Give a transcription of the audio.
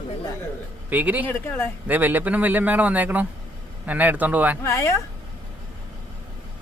പീക്കിരി, എടുക്കളെ. ദേ വല്യപ്പനും വല്യമ്മയും കൂടെ വന്നേക്കണു എന്നെ എടുത്തോണ്ട് പോവാൻ. വായോ.